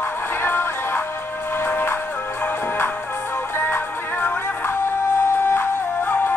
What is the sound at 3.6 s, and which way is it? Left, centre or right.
Music, left.